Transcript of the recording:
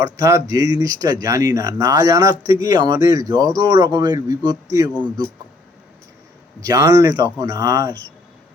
অর্থাৎ যে জিনিসটা জানি না, না জানার থেকেই আমাদের যত রকমের বিপত্তি এবং দুঃখ, জানলে তখন আর।